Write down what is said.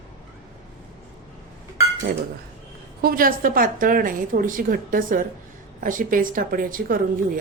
हे बघा, खूप जास्त पातळ नाही, थोडीशी घट्टसर अशी पेस्ट आपण याची करून घेऊया.